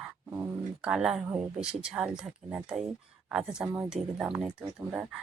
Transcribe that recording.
Colour হয়, বেশি ঝাল থাকে না, তাই আধা চামচ দিয়ে দিলাম। নয়তো তোমরা।